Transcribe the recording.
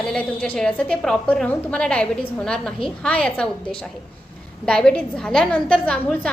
आहे तुमच्या शरीराचं, ते प्रॉपर राहून तुम्हाला डायबिटीज होणार नाही, हा याचा उद्देश आहे. डायबिटीज झाल्यानंतर जांभूळ.